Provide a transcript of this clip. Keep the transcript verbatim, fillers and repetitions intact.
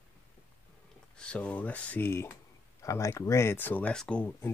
So let's see. I like red, so let's go.